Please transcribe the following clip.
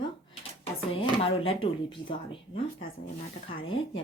နော်။ဒါဆိုရင်မတို့လက်တူလေးပြီးသွားပြီနော်။ဒါဆိုရင်မတခါတည်းညှပ်။